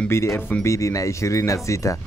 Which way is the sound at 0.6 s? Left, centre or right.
Left.